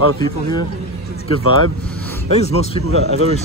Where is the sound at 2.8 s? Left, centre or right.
Right.